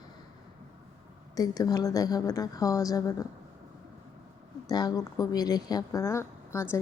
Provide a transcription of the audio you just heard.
দেখতে ভালো দেখাবে না, খাওয়া যাবে না। তাই আগুন কমিয়ে রেখে আপনারা মাঝারি।